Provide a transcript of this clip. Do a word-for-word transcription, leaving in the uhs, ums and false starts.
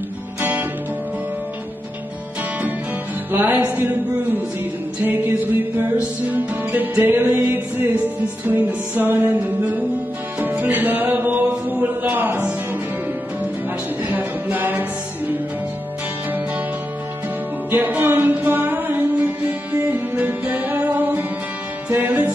Life's gonna bruise, even take as we pursue the daily existence between the sun and the moon. For love or for loss, for you, I should have a black suit. We'll get one fine with a thin lapel, tailored.